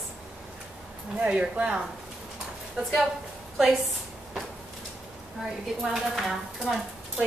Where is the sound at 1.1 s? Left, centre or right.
Centre.